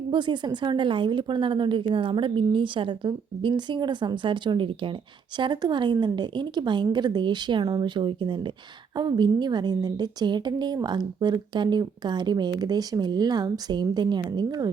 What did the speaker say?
Big boss season 7-ന്റെ ലൈവിൽ ഇപ്പോൾ നടന്നുകൊണ്ടിരിക്കുന്നത് നമ്മുടെ ബിന്നി ശരത്തും ബിൻസിയും കൂടെ സംസാരിച്ചുകൊണ്ടിരിക്കുകയാണ്. ശരത്ത് പറയുന്നുണ്ട്, എനിക്ക് ഭയങ്കര ദേഷ്യമാണോ എന്ന് ചോദിക്കുന്നുണ്ട്. അപ്പോൾ ബിന്നി പറയുന്നുണ്ട്, ചേട്ടന്റെയും അക്ബർഖാന്റെയും കാര്യം ഏകദേശം എല്ലാം സെയിം തന്നെയാണ്, നിങ്ങൾ.